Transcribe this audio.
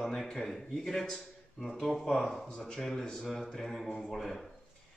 Nekaj igric, nato pa začeli s treningom voleja.